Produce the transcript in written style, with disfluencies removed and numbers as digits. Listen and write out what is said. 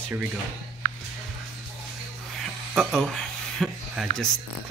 Here we go. Uh-oh. I just